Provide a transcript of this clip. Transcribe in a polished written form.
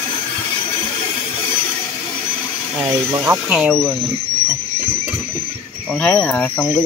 Đây con ốc heo rồi nè. Con thấy là không có.